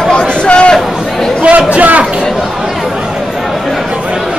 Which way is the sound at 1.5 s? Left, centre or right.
Right.